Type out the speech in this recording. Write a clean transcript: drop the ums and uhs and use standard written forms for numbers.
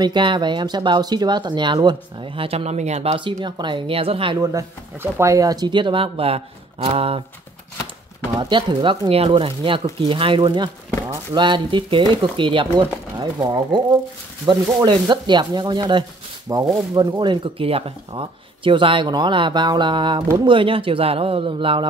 K và em sẽ bao ship cho bác tận nhà luôn. Đấy, 250.000 bao ship nhá. Con này nghe rất hay luôn đây. Em sẽ quay chi tiết cho bác và mở test thử bác nghe luôn này, nghe cực kỳ hay luôn nhá. Đó, loa thì thiết kế cực kỳ đẹp luôn. Đấy, vỏ gỗ, vân gỗ lên rất đẹp nhá các bác nhá. Đây, vỏ gỗ vân gỗ lên cực kỳ đẹp này. Đó, chiều dài của nó là vào là 40 nhá, chiều dài nó vào là.